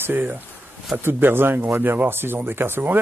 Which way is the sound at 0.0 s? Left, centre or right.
Right.